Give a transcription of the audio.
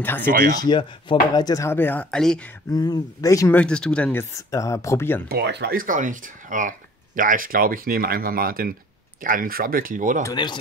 Tasse, die ich hier vorbereitet habe. Ja, Ali, welchen möchtest du denn jetzt probieren? Boah, ich weiß gar nicht. Ja, ich glaube, ich nehme einfach mal den Tropical, oder? Du nimmst